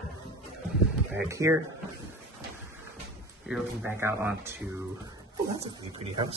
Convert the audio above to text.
Back here, you're looking back out onto, oh, that's a pretty pretty house.